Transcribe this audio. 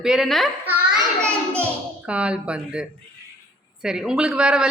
பேர் என்ன? கால்பந்து. சரி, உங்களுக்கு வேற.